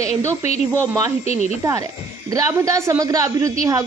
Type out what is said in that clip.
ಎಂದು ಪಿಡಿಒ ಮಾಹಿತಿ ನೀಡಿದ್ದಾರೆ. ಗ್ರಾಮದ ಸಮಗ್ರ ಅಭಿವೃದ್ಧಿ ಹಾಗೂ